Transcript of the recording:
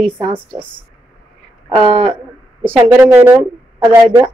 Disasters. Sankara Menon, അതായത്